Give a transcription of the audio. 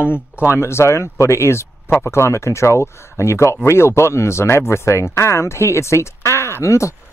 climate zone, but it is proper climate control, and you've got real buttons and everything, and heated seats, and